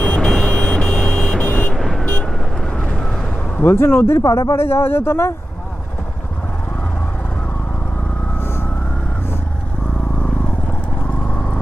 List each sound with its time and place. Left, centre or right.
0.0 s vehicle: centre
1.7 s vehicle: centre
2.7 s vehicle: left
3.6 s speech: left
4.2 s speech: left
4.5 s speech: left